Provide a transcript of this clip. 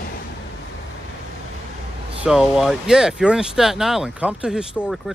So, yeah, if you're in Staten Island, come to historic